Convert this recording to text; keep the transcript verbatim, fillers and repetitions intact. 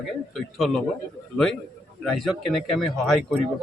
তথ্য ল'ব, লৈ ৰাইজক কেনেকৈ আমি সহায় কৰিব।